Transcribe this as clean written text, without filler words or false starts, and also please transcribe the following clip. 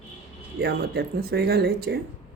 या मोत्यातनं सुई घालायची.